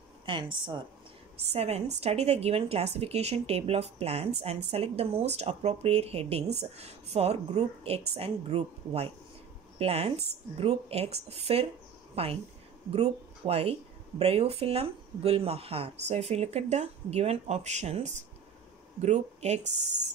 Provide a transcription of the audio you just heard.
Answer. 7. Study the given classification table of plants and select the most appropriate headings for group X and group Y. Plants, group X, fir, pine. Group Y, Bryophyllum, Gulmohar. So if you look at the given options, group X,